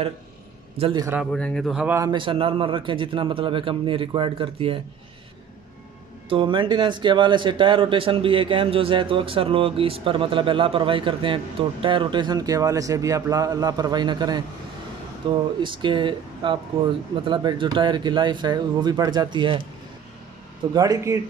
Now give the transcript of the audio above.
जल्दी ख़राब हो जाएंगे। तो हवा हमेशा नॉर्मल रखें जितना मतलब है कंपनी रिक्वायर्ड करती है। तो मेंटेनेंस के हवाले से टायर रोटेशन भी एक अहम जुज़ है। तो अक्सर लोग इस पर मतलब है लापरवाही करते हैं, तो टायर रोटेशन के हवाले से भी आप लापरवाही ना करें, तो इसके आपको मतलब है जो टायर की लाइफ है वो भी बढ़ जाती है। तो गाड़ी की।